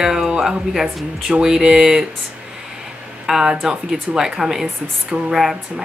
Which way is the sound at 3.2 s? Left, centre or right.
Centre.